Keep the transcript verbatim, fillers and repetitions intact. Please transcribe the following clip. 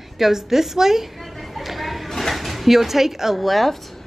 Goes this way. You'll take a left.